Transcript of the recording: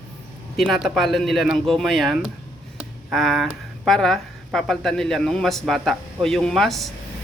Tinatapalan nila ng goma yan para papalitan nila ng mas bata o yung mas